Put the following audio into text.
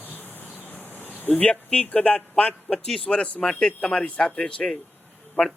વ્યક્તિ કદાચ 5-25 વર્ષ માટે જ તમારી સાથે છે, પણ.